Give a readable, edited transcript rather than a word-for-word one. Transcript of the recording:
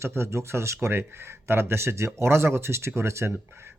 সাথে যোগসাজশ করে তারা দেশে যে অরাজকতা সৃষ্টি করেছেন,